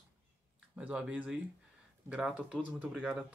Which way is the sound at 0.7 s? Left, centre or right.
Centre.